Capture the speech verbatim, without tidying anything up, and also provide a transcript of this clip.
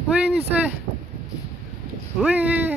Oui, Nissé. Oui.